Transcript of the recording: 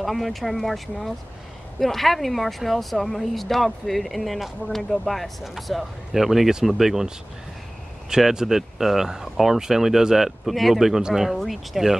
I'm going to try marshmallows. We don't have any marshmallows, so I'm going to use dog food, and then we're going to go buy us some. So yeah, we need to get some of the big ones. Chad said that Arms family does that, put real big ones in there. Reach their